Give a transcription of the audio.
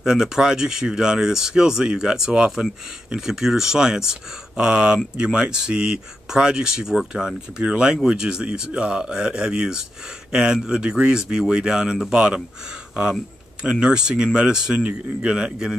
Then the projects you've done or the skills that you've got. So often in computer science, you might see projects you've worked on, computer languages that you have used, and the degrees be way down in the bottom. In nursing and medicine, you're gonna